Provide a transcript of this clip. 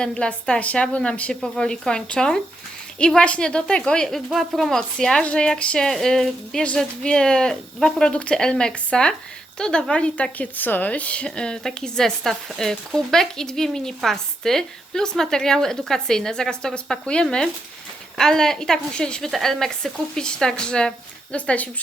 Dla Stasia, bo nam się powoli kończą. I właśnie do tego była promocja, że jak się bierze dwa produkty Elmexa, to dawali takie coś, taki zestaw kubek i dwie mini pasty, plus materiały edukacyjne. Zaraz to rozpakujemy, ale i tak musieliśmy te Elmexy kupić, także dostaliśmy.